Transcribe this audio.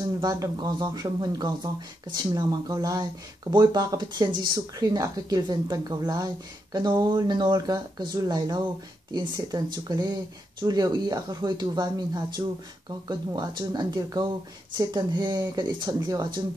Vanram kong zong hremhmun kong zong ka chim lengmang ko lai. Ka Bawipa ka Pathian Jesuh Khrih nih a ka kilven peng ko lai. Ka nawl na nawl ka zul lai lo, tiin Satan cu ka leh. Cu lio i a ka hruaitu vanmi hna cu ka hnu ah cun an dir ko. Satan he kan i chawnh lio ahcun.